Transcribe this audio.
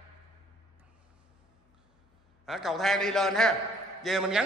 Cầu thang đi lên ha. Về mình gắn.